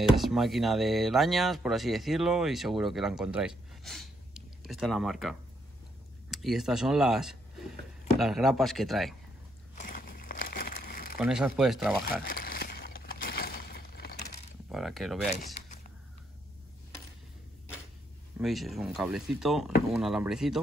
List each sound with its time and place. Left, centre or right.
0.1 s speech: centre
6.3 s speech: centre
9.8 s crumpling: centre
11.1 s speech: centre
12.2 s a sound: left
14.7 s speech: centre
18.4 s speech: centre